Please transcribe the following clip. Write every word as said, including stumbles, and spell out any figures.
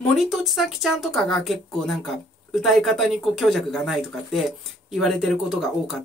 森戸千咲ちゃんとかが結構なんか歌い方にこう強弱がないとかって言われてることが多かった。